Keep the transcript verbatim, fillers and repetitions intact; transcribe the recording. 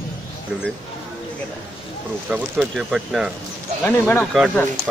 ఇప్పుడు ప్రభుత్వం చేపట్టిన రికార్డు.